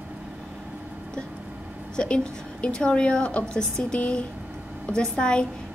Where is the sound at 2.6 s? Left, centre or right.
Centre.